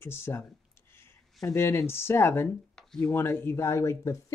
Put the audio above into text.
is 7. And then in 7, you want to evaluate the